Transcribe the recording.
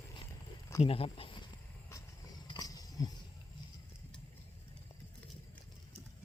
นี่นะครับ